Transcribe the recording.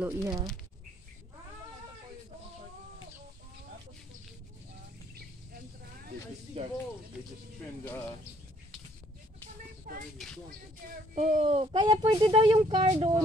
Yeah. They just trimmed. Oo, kaya pwede daw yung car doon.